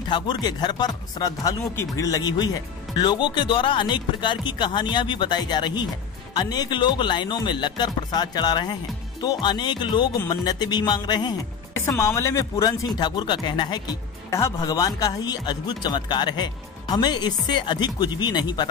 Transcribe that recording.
ठाकुर के घर पर श्रद्धालुओं की भीड़ लगी हुई है। लोगों के द्वारा अनेक प्रकार की कहानियां भी बताई जा रही हैं। अनेक लोग लाइनों में लगकर प्रसाद चढ़ा रहे हैं तो अनेक लोग मन्नतें भी मांग रहे हैं। इस मामले में पूरन सिंह ठाकुर का कहना है कि यह भगवान का ही अद्भुत चमत्कार है, हमें इससे अधिक कुछ भी नहीं पता।